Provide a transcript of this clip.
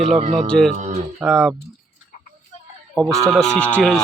লগ্ন যে অবস্থাটা সৃষ্টি হয়েছে।